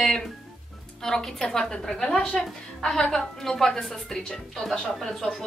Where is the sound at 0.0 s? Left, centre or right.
Centre.